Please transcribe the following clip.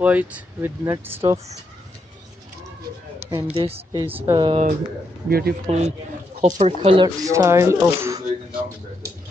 White with net stuff, and this is a beautiful copper color style of.